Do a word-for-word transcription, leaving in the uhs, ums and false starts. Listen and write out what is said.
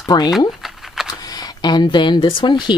Spring. And then this one here.